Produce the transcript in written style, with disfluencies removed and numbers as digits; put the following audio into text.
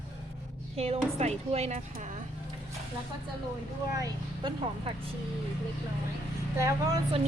เทลงใส่ถ้วยนะคะ แล้วก็จะโรยด้วยต้นหอมผักชีเล็กน้อย แล้วก็จะมี